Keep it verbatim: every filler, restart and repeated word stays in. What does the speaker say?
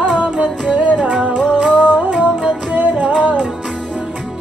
मैं तेरा, ओ मैं तेरा।